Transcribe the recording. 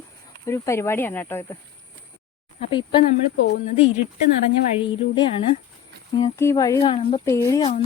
ഒരു പരിപാടിയാണ് കേട്ടോ ഇത്. അപ്പോൾ ഇപ്പം നമ്മൾ പോകുന്നത് ഇരുട്ട് നിറഞ്ഞ വഴിയിലൂടെയാണ്. നിങ്ങൾക്ക് ഈ വഴി കാണുമ്പോൾ പേടിയാവുന്ന.